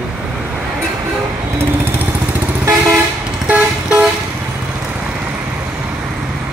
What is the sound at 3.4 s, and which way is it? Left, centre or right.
Vehicle, centre.